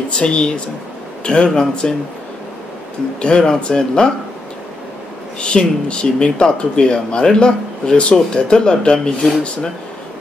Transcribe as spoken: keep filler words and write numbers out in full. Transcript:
མཚན ཉིད དོན རང མཚན དོན རང མཚན ལ ཤིང ཞེས མིང བཏགས ཐུབ ཀྱི ཡོད མ རེད ལ། རིགས སོགས དེ དག ལ སྒྲ མི འགྱུར ཟེར ན།